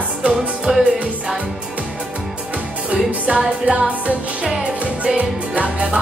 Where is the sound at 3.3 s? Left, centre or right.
Right.